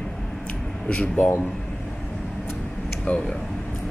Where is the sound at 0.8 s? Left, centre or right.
Left.